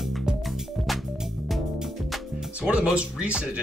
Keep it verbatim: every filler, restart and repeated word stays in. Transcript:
So one of the most recent